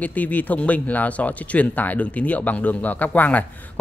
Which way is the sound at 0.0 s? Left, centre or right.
Left.